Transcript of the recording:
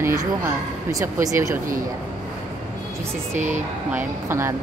Derniers jours, je me suis reposée aujourd'hui hier. J'ai cessé, ouais, prendre un